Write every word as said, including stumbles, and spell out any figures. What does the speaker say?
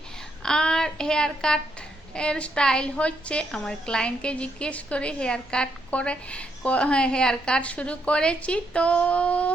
আর hair cut এর style হচ্ছে, আমার ক্লায়েন্টকে জিজ্ঞেস করে হেয়ার কাট করে হেয়ার কাট শুরু করেছি। তো।